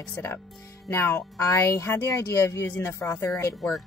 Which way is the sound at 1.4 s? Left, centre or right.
Left.